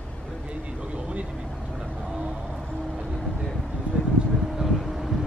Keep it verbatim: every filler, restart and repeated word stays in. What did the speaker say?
원래 계획이 여기 어머니 집이 괜찮아서. 그래서 근데 인수해서 집에 갔다 그래가지고.